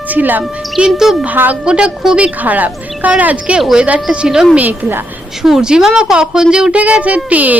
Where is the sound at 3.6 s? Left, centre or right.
Centre.